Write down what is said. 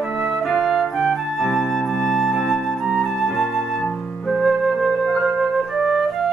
(no speech)